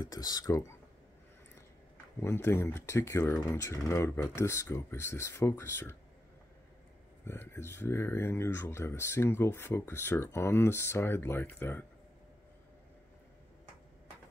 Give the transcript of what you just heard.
At this scope. One thing in particular I want you to note about this scope is this focuser. That is very unusual to have a single focuser on the side like that.